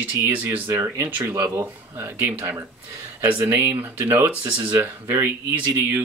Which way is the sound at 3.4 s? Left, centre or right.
Right.